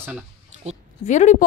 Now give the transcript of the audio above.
Bureau.